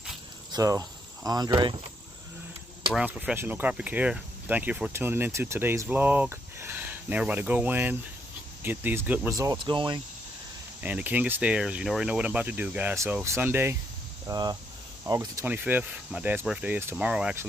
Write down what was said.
So, Andre, Brown's Professional Carpet Care, thank you for tuning into today's vlog. And everybody go in, get these good results going. And the King of Stairs, you already know what I'm about to do, guys. So Sunday, August the 25th, my dad's birthday is tomorrow, actually.